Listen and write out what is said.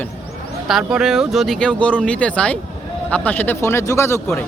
তারপরেও যদি কেউ গরু নিতে চায় আপনার সাথে ফোনে যোগাযোগ করে।